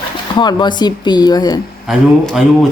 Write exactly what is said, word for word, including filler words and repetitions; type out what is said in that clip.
ຮອດบ่สิบปีว่าซั่น อายุอายุ